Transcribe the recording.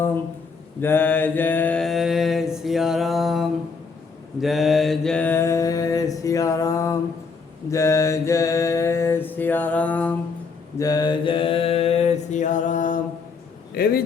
જય જય સિયારામ, જય જય સિયારામ, જય જય સિયારામ, જય જય સિયારામ. એવી.